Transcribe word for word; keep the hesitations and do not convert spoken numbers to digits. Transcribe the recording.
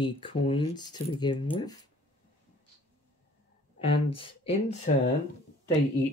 Coins to begin with, and in turn they each.